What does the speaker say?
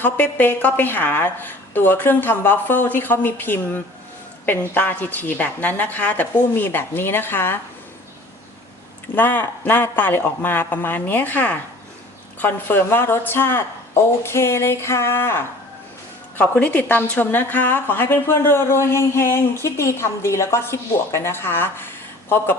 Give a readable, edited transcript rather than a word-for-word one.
เขาเป๊ะๆก็ไปหาตัวเครื่องทำวาฟเฟิลที่เขามีพิมพ์ เป็นตาถี่ๆแบบนั้นนะคะ แต่ปู้มีแบบนี้นะคะ หน้าตาเลยออกมาประมาณนี้ค่ะ confirm ว่ารสชาติโอเคเลยค่ะ ขอบคุณที่ติดตามชมนะคะ ขอให้เพื่อนๆรวยๆเฮงๆ คิดดีทำดีแล้วก็คิดบวกกันนะคะ พบกับ